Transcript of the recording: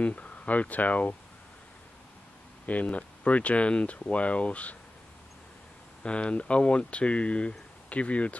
Hotel in Bridgend, Wales, and I want to give you a